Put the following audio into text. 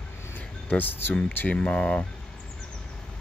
Das zum Thema.